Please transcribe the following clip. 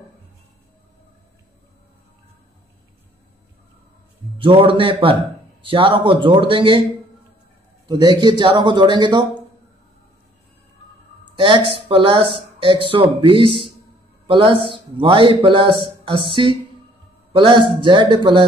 जोड़ने पर चारों को जोड़ देंगे तो देखिए चारों को जोड़ेंगे तो x plus 120 plus y plus 80 plus z plus।